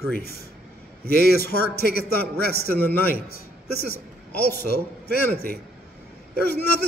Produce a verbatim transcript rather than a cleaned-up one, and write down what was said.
Grief. Yea, his heart taketh not rest in the night. This is also vanity. There's nothing.